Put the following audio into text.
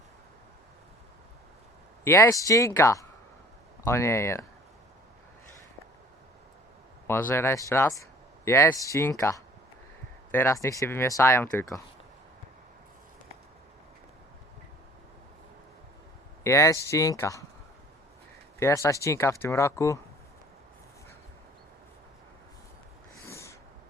Jest ścinka! O nie, nie. Może jeszcze raz? Jest ścinka. Teraz niech się wymieszają tylko. Jest ścinka. Pierwsza ścinka w tym roku.